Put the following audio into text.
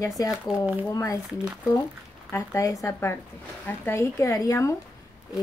Ya sea con goma de silicón hasta esa parte. Hasta ahí quedaríamos.